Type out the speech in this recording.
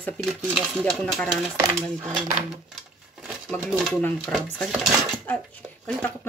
Sa Pilipinas, hindi ako nakaranas ng ganito, yung magluto ng crabs. Kasi takot.